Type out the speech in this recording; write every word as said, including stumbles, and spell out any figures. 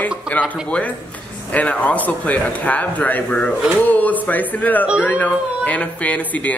In Altar Boy. And I also play a cab driver. Oh, spicing it up, you already know. And a fantasy dancer.